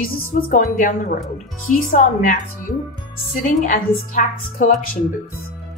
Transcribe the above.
Jesus was going down the road, he saw Matthew sitting at his tax collection booth.